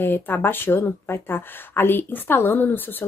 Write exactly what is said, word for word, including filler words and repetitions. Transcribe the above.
É, tá baixando, vai tá ali instalando no seu celular.